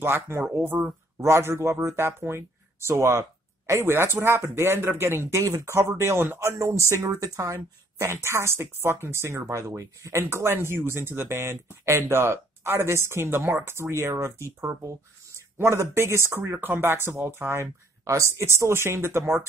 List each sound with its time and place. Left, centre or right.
0.0 s speech: right